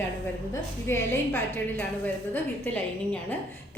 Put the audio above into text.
ആണ് വരുന്നത്. ഇത് എലൈൻ പാറ്റേണിലാണ് വരുന്നത്. വിത്ത് ലൈനിങ് ആണ്.